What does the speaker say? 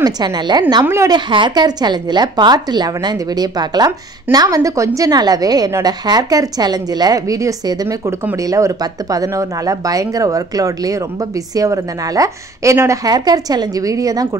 நம்ம சேனலில் நம்மளோட ஹேர் கேர் சேலஞ்சில் பார்ட் 11 இந்த வீடியோ பார்க்கலாம். நான் வந்து கொஞ்ச நாளாகவே என்னோட ஹேர் கேர் சேலஞ்சில் வீடியோஸ் எதுவுமே கொடுக்க முடியல. ஒரு 10-11 நாளாக பயங்கர ஒர்க் லோட்லேயும் ரொம்ப பிஸியாக இருந்தனால என்னோட hair care challenge video தான்.